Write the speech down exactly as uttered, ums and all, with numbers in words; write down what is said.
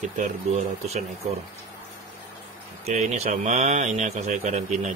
Sekitar dua ratusan ekor. Oke, ini sama, ini akan saya karantina.